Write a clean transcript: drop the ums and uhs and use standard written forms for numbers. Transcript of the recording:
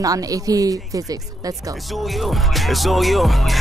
On AP Physics. Let's go. It's all you. It's all you.